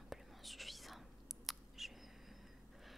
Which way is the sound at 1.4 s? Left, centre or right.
Centre.